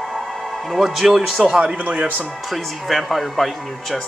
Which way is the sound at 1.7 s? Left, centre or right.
Right.